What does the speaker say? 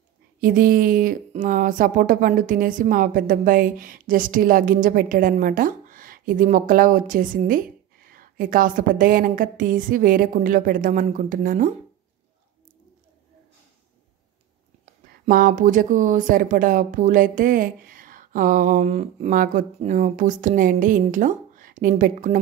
ఇది సపోటా పండు తినేసి మా పెద్దబ్బాయి జస్ట్ ఇలా గింజ పెట్టాడనమాట. ఇది మొక్కలా వచ్చేసింది. ఇది కాస్త పెద్దగా అయినాక తీసి వేరే కుండీలో పెడదాం అనుకుంటున్నాను. మా పూజకు సరిపడా పూలైతే మాకు పూస్తున్నాయండి ఇంట్లో. నేను పెట్టుకున్న.